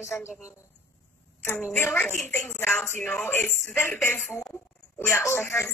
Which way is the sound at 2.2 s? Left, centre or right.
Left.